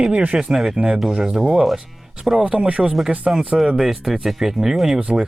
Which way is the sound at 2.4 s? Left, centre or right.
Right.